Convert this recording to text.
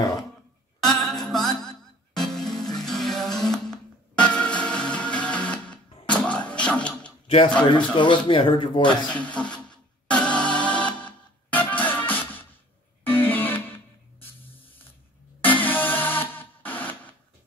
Jasper, are you still with me? I heard your voice.